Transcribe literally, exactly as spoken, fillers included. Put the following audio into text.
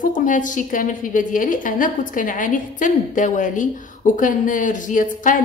فوق من هادشي كامل حبيبه ديالي، أنا كنت كنعاني حتى من الدوالي وكان رجليا ثقال.